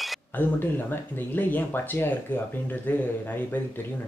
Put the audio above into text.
அது மட்டும் இல்லாமல் இந்த இலை ஏன் பச்சையாக இருக்குது அப்படின்றது நிறைய பேருக்கு தெரியும்.